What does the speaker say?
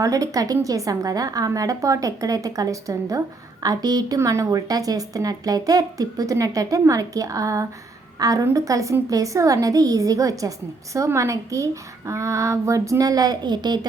Already cutting చేసాం కదా, ఆ మెడపాటు ఎక్కడైతే కలుస్తుందో అటు ఇటు మనం ఉల్టా చేస్తున్నట్లయితే, తిప్పుతున్నట్లయితే మనకి ఆ రెండు కలిసిన ప్లేస్ అనేది ఈజీగా వచ్చేస్తుంది. సో మనకి ఒరిజినల్ ఎటైతే.